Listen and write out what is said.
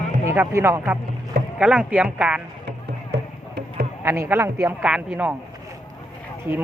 นี่ครับพี่น้องครับ กำลังเตรียมการ อันนี้กำลังเตรียมการพี่น้อง ทีม